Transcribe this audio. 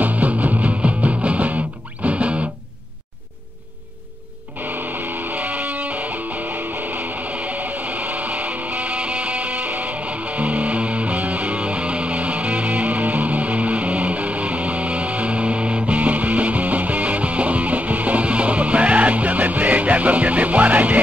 Put my hands till they bleed, never give me what I need.